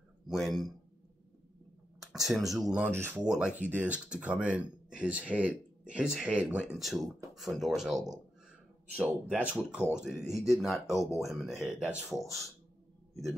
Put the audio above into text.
When Tim Tszyu lunges forward like he did to come in, his head went into Fundora's elbow. So that's what caused it. He did not elbow him in the head. That's false. He did.